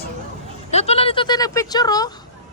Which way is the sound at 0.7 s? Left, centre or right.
Centre.